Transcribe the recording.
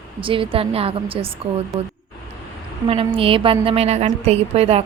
జీవితాన్ని ఆగం చేసుకోవద్దు. మనం ఏ బంధమైనా కానీ తెగిపోయేదాకా.